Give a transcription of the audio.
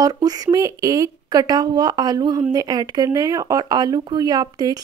और उसमें एक कटा हुआ आलू हमने ऐड करना है। और आलू को ये आप देख